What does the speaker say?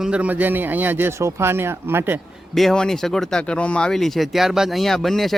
સુંદર મજાની અહીંયા જે સોફાને માટે બેહવાની સગવડતા કરવામાં આવેલી છે. ત્યારબાદ અહીંયા બંને.